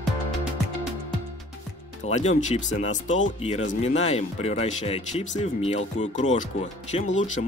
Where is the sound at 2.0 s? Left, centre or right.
Left.